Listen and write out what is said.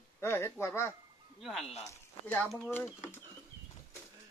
เออ เห็ดกวาดปะ อยู่หั่นล่ะ พยายามมึงเลย